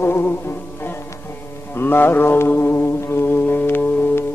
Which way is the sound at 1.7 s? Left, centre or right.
Left.